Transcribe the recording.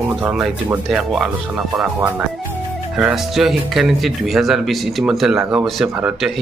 কোনো ধৰণৰ ইতিমধ্যে একো আলোচনা কৰা হোৱা নাই। ৰাষ্ট্ৰীয় শিক্ষানীতি 2020 ইতিমধ্যে লাগু হৈছে ভাৰতীয়।